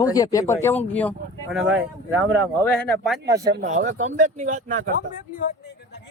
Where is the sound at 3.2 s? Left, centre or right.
Centre.